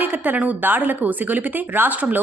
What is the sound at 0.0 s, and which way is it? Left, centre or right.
A woman's voice, right.